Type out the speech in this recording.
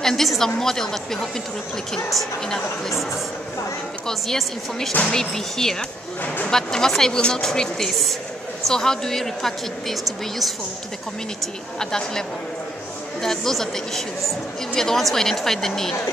And this is a model that we're hoping to replicate in other places. Because yes, information may be here, but the Maasai will not read this. So how do we repackage this to be useful to the community at that level? Those are the issues. We are the ones who identified the need.